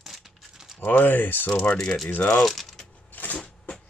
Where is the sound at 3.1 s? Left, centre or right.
Left.